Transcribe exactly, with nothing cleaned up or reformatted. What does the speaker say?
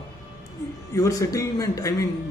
Your settlement, I mean.